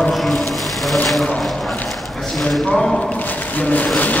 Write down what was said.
Oggi per la prima volta. Cassina del Po, via Mercoledì.